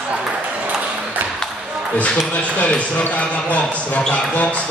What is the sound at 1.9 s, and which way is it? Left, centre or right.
Speech, left.